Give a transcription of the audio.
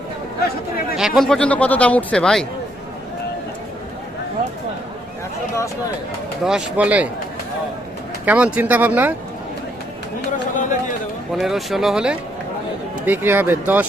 এখন পর্যন্ত কত দাম উঠছে ভাই? 10 বলে। কেমন চিন্তা ভাবনা? 15-16 হলে বিক্রি হবে। 10।